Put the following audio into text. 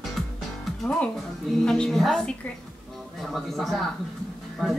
Oh, punishment secret. Mag-isa.